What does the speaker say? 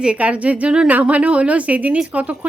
যে কার্যের জন্য নামানো হলো সে জিনিস কতক্ষণ।